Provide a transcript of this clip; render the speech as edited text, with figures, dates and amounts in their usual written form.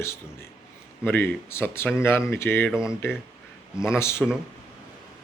చేస్తుంది. మరి సత్సంగాన్ని చేయడం అంటే మనస్సును.